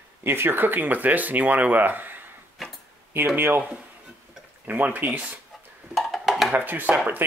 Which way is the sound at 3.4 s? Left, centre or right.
Right.